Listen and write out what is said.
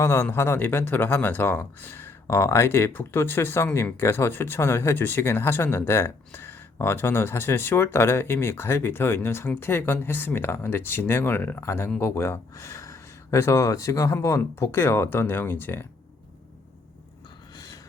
원 환원 이벤트를 하면서 아이디 북두칠성님께서 추천을 해주시긴 하셨는데 저는 사실 10월 달에 이미 가입이 되어 있는 상태이긴 했습니다. 근데 진행을 안 한 거고요. 그래서 지금 한번 볼게요. 어떤 내용인지.